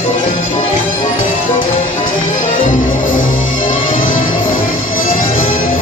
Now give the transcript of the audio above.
(no speech)